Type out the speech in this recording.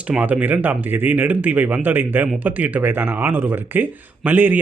மாதம் 2ஆம் தேதி நெடுந்தீவை வந்தடைந்த 38 வயதான ஆண் ஒருவருக்கு மலேரியா.